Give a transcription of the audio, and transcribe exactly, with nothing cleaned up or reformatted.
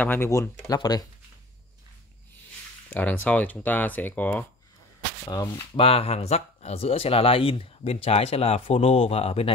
hai mươi vôn lắp vào đây. Ở đằng sau thì chúng ta sẽ có ba um, hàng rắc, ở giữa sẽ là line in, bên trái sẽ là phono và ở bên này.